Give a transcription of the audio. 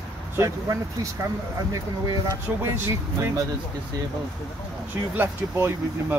So when the police come, I'll make them aware of that. So where's My mother's disabled. So you've left your boy with your mother?